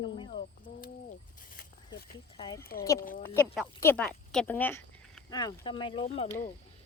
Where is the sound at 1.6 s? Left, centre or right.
Left.